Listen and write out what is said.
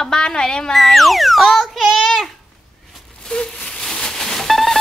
ลับบ้านหน่อยได้ไหม โอเค